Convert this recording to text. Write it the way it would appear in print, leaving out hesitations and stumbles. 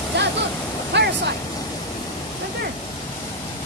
Dad, look, a parasite. Right there.